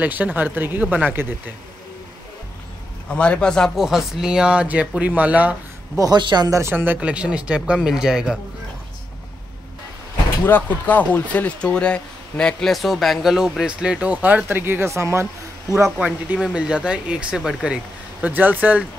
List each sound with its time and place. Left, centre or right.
0.0 s speech: right
3.1 s a man's voice: centre
3.7 s speech: centre; by 5.6 s right
5.9 s speech: right
6.7 s speech: right
7.0 s speech: centre
10.4 s speech: left; by 15.2 s right
16.0 s speech: centre